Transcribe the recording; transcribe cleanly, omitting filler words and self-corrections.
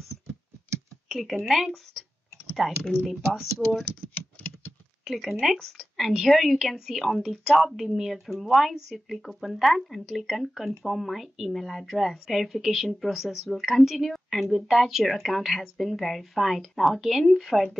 Click on next, type in the password, click on next, and here you can see on the top the mail from Wyze. You click open that and click on confirm my email address. Verification process will continue, and with that your account has been verified. Now again, for